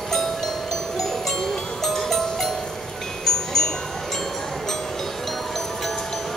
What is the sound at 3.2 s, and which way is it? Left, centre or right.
Wind chime, centre.